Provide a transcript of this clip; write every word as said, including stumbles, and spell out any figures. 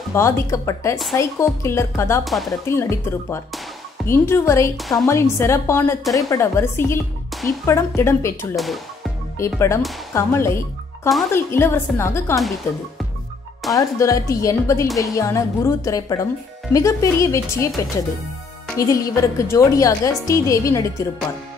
பாதிக்கப்பட்ட psycho killer கதாபாத்திரத்தில் நடித்திருப்பார். இன்று வரை கமலின் சிறப்பான திரைப்பட வரிசையில் இப்படம் இடம்பெற்றுள்ளது. இப்படம் கமலை காதல் இளவரசனாக காண்பித்தது. ஆயிரத்தி தொள்ளாயிரத்தி எண்பதில் வெளியான குரு திரைப்படம் மிகப்பெரிய வெற்றியை பெற்றது. இதில் இவருக்கு ஜோடியாக ஸ்ரீதேவி நடித்திருப்பார்.